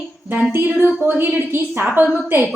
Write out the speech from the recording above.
దంతీలుడు కోహీలుడికి శాప విముక్తి.